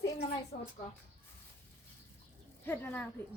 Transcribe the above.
ซิมน้ำไม่สดก่อน เผ็ดนะนางพริก